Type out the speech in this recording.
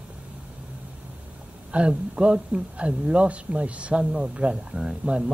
I've lost my son or brother, my